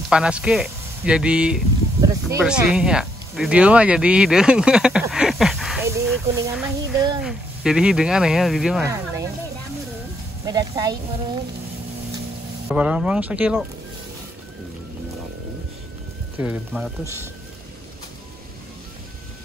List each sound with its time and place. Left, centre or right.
0.1 s speech: centre
10.4 s speech: centre
12.6 s speech: centre
16.3 s speech: centre